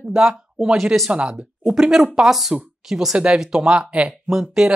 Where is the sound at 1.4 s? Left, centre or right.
Centre.